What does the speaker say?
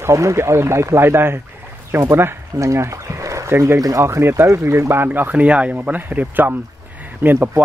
ធំហ្នឹងគេឲ្យតម្លៃថ្លៃដែរចឹងបងប្អូនណាហ្នឹងហើយចឹងយើងទាំងអស់គ្នាទៅគឺយើងបានទាំងអស់គ្នាហើយបងប្អូនណារៀបចំមានប្រព័ន្ធ។